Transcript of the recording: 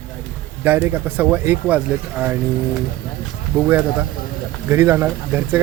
Direct आता 1:15 वाजलेत आणि बघूयात आता घरी जाणार. घरचं.